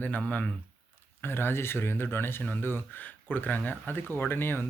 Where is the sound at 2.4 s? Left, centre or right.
Left.